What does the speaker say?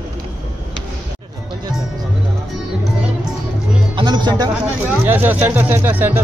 Anna, look center. Yes, center, center, center.